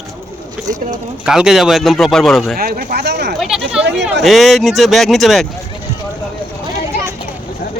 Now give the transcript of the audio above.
কালকে যাবো একদম প্রপার বরফে। এই নিচে ব্যাগ, নিচে ব্যাগ।